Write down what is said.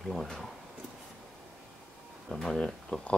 Loj. Cov no tuav qoj.